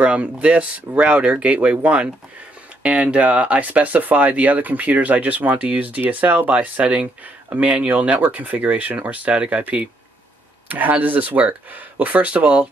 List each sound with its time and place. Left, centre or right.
0.0 s speech: right